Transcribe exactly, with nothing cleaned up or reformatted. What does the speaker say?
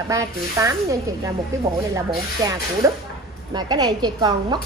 ba triệu tám nha chị, là một cái bộ này là bộ trà của Đức. Mà cái này chị còn mất.